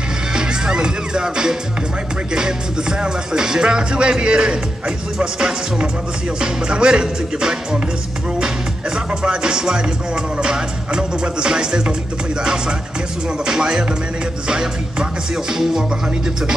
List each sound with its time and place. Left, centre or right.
0.3 s music: centre
3.0 s speech: centre
8.9 s speech: centre
13.5 s speech: centre